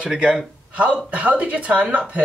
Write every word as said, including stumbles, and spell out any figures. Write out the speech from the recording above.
It again. How how did you time that?